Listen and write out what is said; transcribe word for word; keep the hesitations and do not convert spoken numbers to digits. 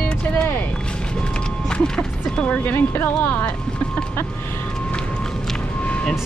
Do today. So we're gonna get a lot. And